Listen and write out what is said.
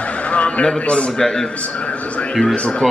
I never thought it was that easy. Beautiful.